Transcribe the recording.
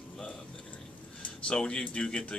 Love that area. So do you get to